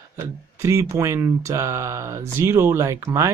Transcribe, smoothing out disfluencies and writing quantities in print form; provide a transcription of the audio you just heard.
3.0 like mine.